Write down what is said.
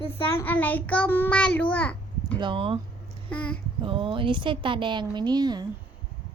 สร้างอะไรก็ไม่รู้อะ เหรอ อ่ะ โอ้อันนี้ใช่ตาแดงไหมเนี่ย